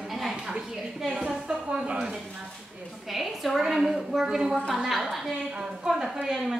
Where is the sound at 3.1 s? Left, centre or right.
Centre.